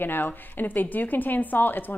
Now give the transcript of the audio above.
And if they do contain salt, it's one